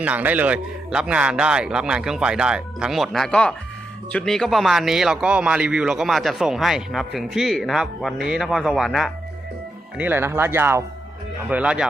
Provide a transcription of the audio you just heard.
หนังได้เลย รับงานได้รับงานเครื่องไฟได้ทั้งหมดนะก็ ชุดนี้ก็ประมาณนี้เราก็มารีวิวเราก็มาจัดส่งให้นะครับถึงที่นะครับ วันนี้นครสวรรค์นะ อันนี้อะไรนะลาดยาว อำเภอลาดยาว